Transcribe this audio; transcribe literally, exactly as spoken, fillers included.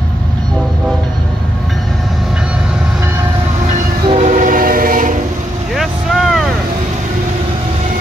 Yes, sir.